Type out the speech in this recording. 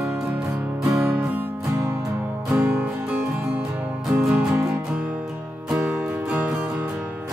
(no speech)